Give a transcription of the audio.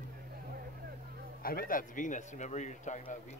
I bet that's Venus. Remember you were talking about Venus?